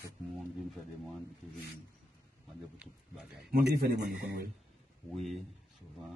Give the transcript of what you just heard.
Moun ki vin fè demann, ki vin mande pou tout bagay. Moun ki vin fè demann yo konn wè l? Wi, souvan.